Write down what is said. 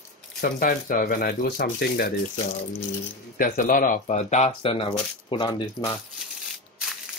Sometimes when I do something that is there's a lot of dust, then I would put on this mask.